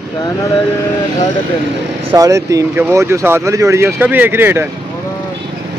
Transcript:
Final है 3.5। 3.5 के। वो जो साथ वाली जोड़ी है उसका भी एक रेट है?